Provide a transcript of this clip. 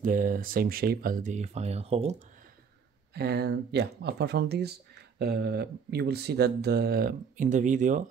the same shape as the final hole. And yeah, apart from this, you will see that in the video.